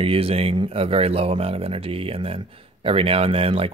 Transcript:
You're using a very low amount of energy, and then every now and then, like